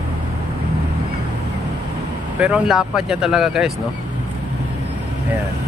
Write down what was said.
Pero ang lapad niya talaga guys, no? Ayan.